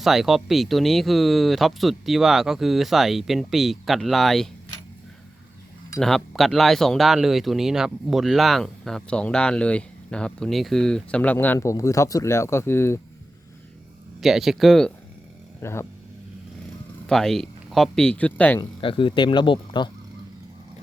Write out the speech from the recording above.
ใส่ครอบปีกตัวนี้คือท็อปสุดที่ว่าก็คือใส่เป็นปีกกัดลาย นะครับ กัดลาย 2 ด้านเลยตัวนี้นะครับ บนล่างนะครับสองด้านเลยนะครับ ตัวนี้คือสำหรับงานผมคือท็อปสุดแล้วก็คือ แกะ checker นะครับ ใส่ครอบปีกชุดแต่งก็คือเต็มระบบเนาะ